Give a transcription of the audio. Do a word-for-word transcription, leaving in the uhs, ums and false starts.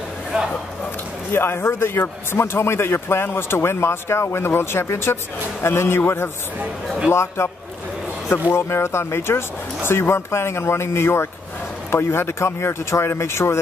Yeah, I heard that your someone told me that your plan was to win Moscow, win the World Championships, and then you would have locked up the World Marathon Majors. So you weren't planning on running New York, but you had to come here to try to make sure that.